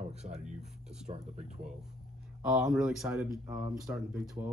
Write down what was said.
How excited are you to start the Big 12? I'm really excited. I'm starting the Big 12.